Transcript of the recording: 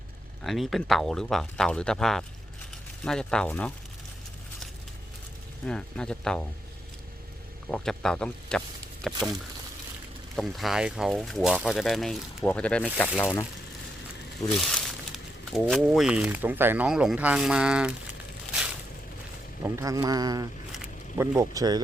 อันนี้เป็นเต่าหรือเปล่า เต่าหรือตะภาพ น่าจะเต่าเนาะ เนี่ย น่าจะเต่า บอกจับเต่าต้องจับตรงท้ายเขาหัวเขาจะได้ไม่กัดเราเนาะ ดูดิ โอ้ย สงสัยน้องหลงทางมา หลงทางมา บนบกเฉย